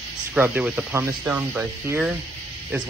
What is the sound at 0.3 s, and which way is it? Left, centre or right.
Speech, centre.